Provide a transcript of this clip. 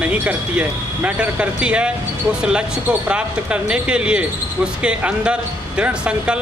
नहीं करती है। मैटर करती है उस लक्ष्य को प्राप्त करने के लिए उसके अंदर दृढ़ संकल्प।